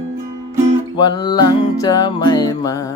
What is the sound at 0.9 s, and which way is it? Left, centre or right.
Music, centre.